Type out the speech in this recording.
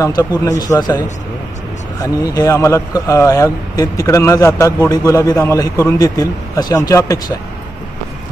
आमचा पूर्ण विश्वास आहे आणि हे आम्हाला ह्या ते तिकडं न जाता गोडी गुलाबीत आम्हाला हे करून देतील अशी आमची अपेक्षा आहे.